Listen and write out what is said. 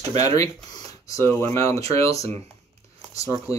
Battery. So when I'm out on the trails and snorkeling.